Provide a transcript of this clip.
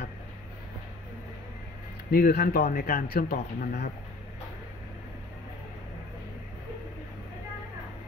นี่คือขั้นตอนในการเชื่อมต่อของมันนะครับ